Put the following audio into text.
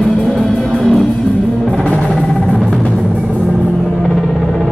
(no speech)